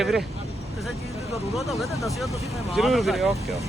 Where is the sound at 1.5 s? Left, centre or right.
Centre.